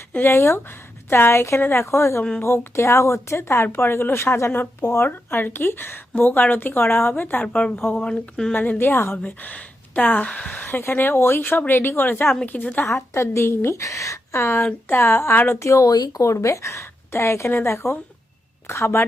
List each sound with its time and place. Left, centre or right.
0.3 s speech: left
7.4 s speech: centre
8.8 s speech: left
9.1 s speech: left
12.8 s speech: left
15.5 s speech: left
16.3 s speech: left